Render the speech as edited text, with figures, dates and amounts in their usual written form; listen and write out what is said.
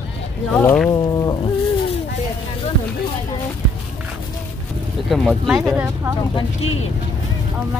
Hello. Cái một gì đó. 2,000 กีบ.